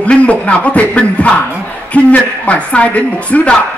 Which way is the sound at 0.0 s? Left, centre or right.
Left.